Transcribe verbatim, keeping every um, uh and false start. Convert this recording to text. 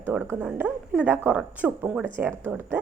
കൊടുക്കുന്നുണ്ട്. പിന്നെ ഇതാ കുറച്ച് ഉപ്പും കൂടെ ചേർത്ത് കൊടുത്ത്.